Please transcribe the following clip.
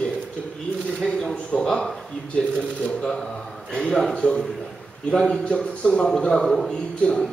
즉 임시행정수도가 입지했던 지역과 동일한 지역입니다. 이러한 입지역 특성만 보더라도 이 입지는